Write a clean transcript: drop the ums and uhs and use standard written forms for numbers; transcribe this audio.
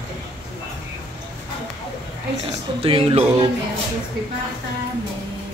Ayan, ito yung loob. May crispy pata, may.